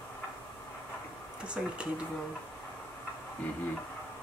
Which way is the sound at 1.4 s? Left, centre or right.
Centre.